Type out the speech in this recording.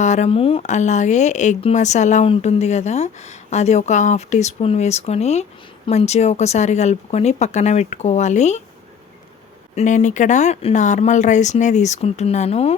కారము, అలాగే ఎగ్ మసాలా ఉంటుంది కదా, అది ఒక half tea spoon వేసుకొని మంచిగా ఒకసారి కలుపుకొని పక్కన పెట్టుకోవాలి. నేను ఇక్కడ నార్మల్ రైస్నే తీసుకుంటున్నాను.